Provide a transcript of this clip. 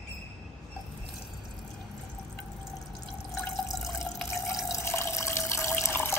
(no speech)